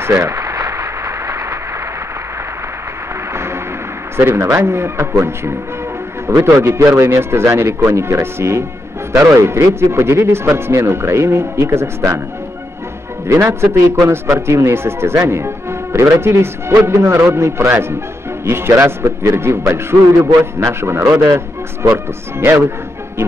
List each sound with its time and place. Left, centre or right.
0.0 s a sound: right
4.2 s speech: right
13.3 s speech: right
22.4 s speech: right